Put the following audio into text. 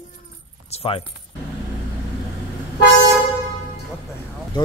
It's fine. What the hell?